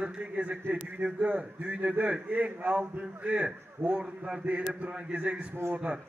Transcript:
Азыркы кезекте дүйнөдө эң алдыңкы орундарды ээлеп турган кезегибиз болуп атат.